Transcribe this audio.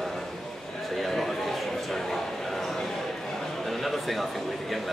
So yeah, a lot of it is from Tony. And another thing I think with the young lads.